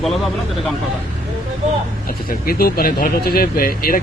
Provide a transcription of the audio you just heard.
বলা যাবে না যেটা গান পাউডার। আচ্ছা স্যার, কিন্তু মানে ধরেন হচ্ছে যে এরা।